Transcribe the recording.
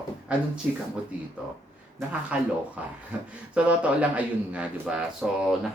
Anong chika mo dito? Nakakaloka. Sa totoo lang, ayun nga, di ba? So,